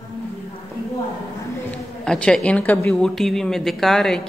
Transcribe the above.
अच्छा, इनका भी वो टीवी में दिखा रहे हैं।